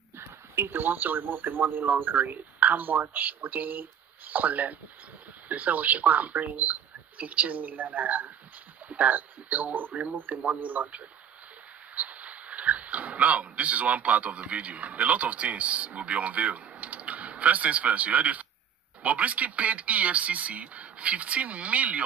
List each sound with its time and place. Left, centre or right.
0.6 s speech: right